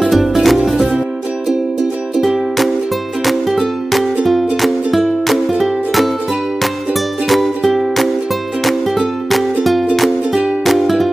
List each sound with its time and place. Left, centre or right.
0.0 s music: centre
2.1 s music: centre